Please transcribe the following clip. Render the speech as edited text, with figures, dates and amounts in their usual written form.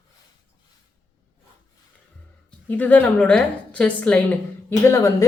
இதுதான் நம்மளோட chest line. இதில் வந்து